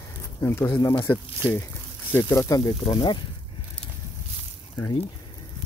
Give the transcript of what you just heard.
Entonces nada más se tratan de tronar. Ahí.